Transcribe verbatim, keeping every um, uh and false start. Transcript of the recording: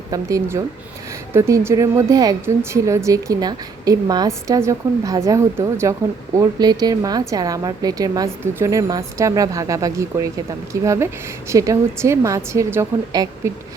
থাকতাম তিনজন। তো তিনজনের মধ্যে একজন ছিল যে কিনা এই মাছটা যখন ভাজা হতো, যখন ওর প্লেটের মাছ আর আমার প্লেটের মাছ, দুজনের মাছটা আমরা ভাগাভাগি করে খেতাম। কিভাবে? সেটা হচ্ছে মাছের যখন এক পিঠ।